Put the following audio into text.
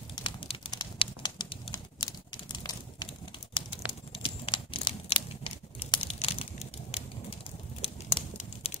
(no speech)